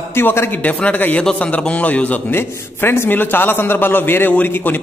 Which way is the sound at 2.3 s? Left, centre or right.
Left.